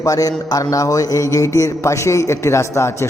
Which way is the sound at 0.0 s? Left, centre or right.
Left.